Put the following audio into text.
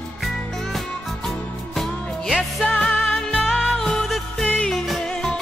And yes, I know the feeling.